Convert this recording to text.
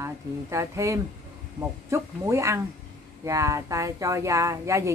Thì ta thêm một chút muối ăn và ta cho gia vị.